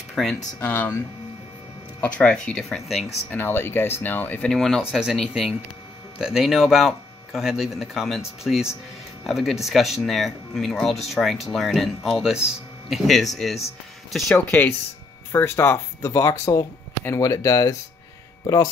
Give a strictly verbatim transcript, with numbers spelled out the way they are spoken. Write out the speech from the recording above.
Print. Um, I'll try a few different things and I'll let you guys know. If anyone else has anything that they know about, go ahead and leave it in the comments, please. Have a good discussion there. I mean, we're all just trying to learn, and all this is is to showcase, first off, the voxel and what it does, but also